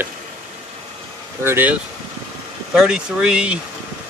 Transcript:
There it is. 33.